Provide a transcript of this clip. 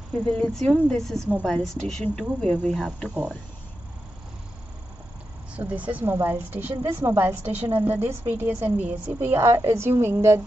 We will assume this is mobile station 2 where we have to call. So this is mobile station. This mobile station under this BTS and BSC, we are assuming that